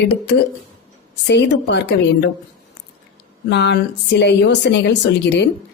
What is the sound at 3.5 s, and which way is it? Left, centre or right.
A woman's voice, left.